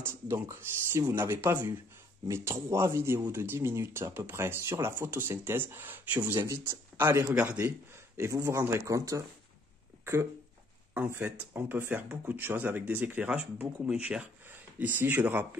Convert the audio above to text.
Donc, si vous n'avez pas vu mes 3 vidéos de 10 minutes à peu près sur la photosynthèse, je vous invite à les regarder et vous vous rendrez compte que, en fait, on peut faire beaucoup de choses avec des éclairages beaucoup moins chers. Ici, je le rappelle.